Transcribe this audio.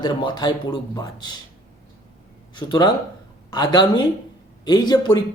মাথায় পড়ুক বাজ। সুতরাং আগামী এই যে পরীক্ষা।